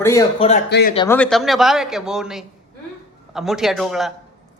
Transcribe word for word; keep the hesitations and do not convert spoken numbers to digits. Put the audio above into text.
પ્રિય ખોરાક કહીએ કે મમ્મી, તમને ભાવે કે બહુ નહીં આ મુઠિયા ઢોકળા?